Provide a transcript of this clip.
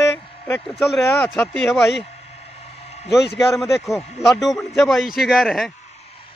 Tractor चल रहा है, छाती है भाई जो इस गैर में देखो लाडू बन जाए भाई, इसी गैर है।